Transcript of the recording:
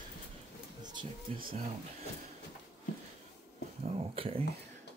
Let's check this out. Oh, okay.